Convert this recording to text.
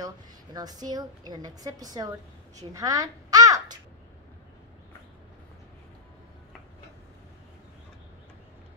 And I'll see you in the next episode. Junhan out!